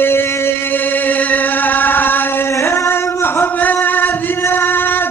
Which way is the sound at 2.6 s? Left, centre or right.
Left.